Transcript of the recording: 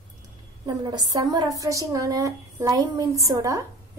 நம்மளோட செம்ம ரெஃப்ரெஷிங்கான Lime mint soda.